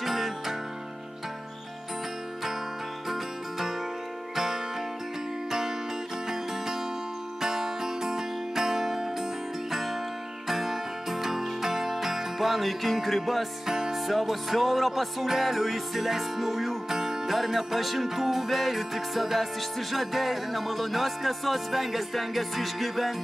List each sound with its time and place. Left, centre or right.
0.0 s music: centre
3.1 s music: centre
7.4 s music: centre
13.7 s music: centre
13.9 s music: centre